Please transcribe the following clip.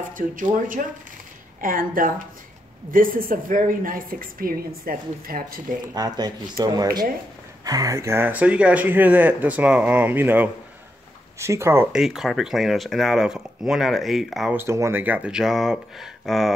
To Georgia, and this is a very nice experience that we've had today. I thank you so much. All right, guys. So you guys, you hear that? That's what I, you know, she called 8 carpet cleaners, and out of 1 out of 8, I was the one that got the job.